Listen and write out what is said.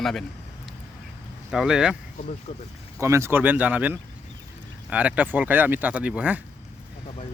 জানাবেন, তাহলে কমেন্টস করবেন, জানাবেন। আর একটা ফল খাই আমি টাটা দিব। হ্যাঁ।